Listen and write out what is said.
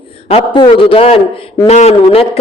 அப்போதுதான் நான் உனக்கு.